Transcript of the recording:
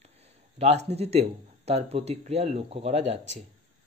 রাজনীতিতেও তার প্রতিক্রিয়া লক্ষ্য করা যাচ্ছে।